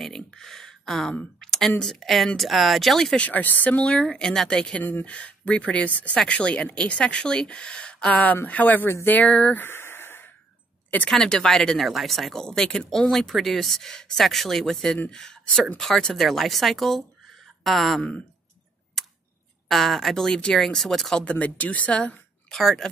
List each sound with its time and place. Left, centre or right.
0.0 s a sound: centre
1.8 s speech: centre
3.2 s speech: left
4.0 s speech: centre
4.7 s speech: left
5.0 s speech: left
9.6 s a sound: left
11.1 s speech: centre
19.0 s tick: centre
19.7 s speech: centre
21.2 s speech: left
22.5 s speech: centre